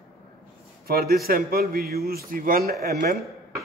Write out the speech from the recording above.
For this sample we use the 1 mm.